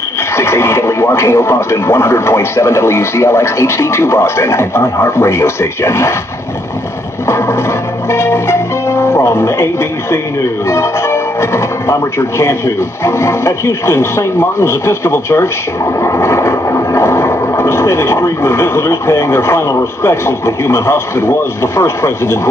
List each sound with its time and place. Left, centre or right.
0.4 s speech: left
7.2 s music: left
12.2 s speech: left
16.0 s a sound: left
20.0 s speech: left